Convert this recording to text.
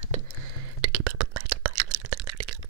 To keep up with my life.